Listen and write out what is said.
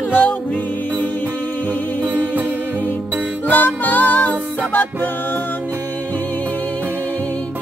Elohim, lama sabachthani.